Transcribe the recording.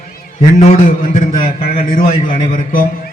என்னோடு வந்திருந்த கழக நிர்வாகிகள் அனைவருக்கும்.